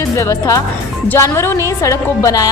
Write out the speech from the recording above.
व्यवस्था, जानवरों ने सड़क को बनाया।